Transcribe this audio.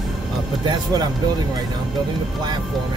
But that's what I'm building right now. I'm building the platform.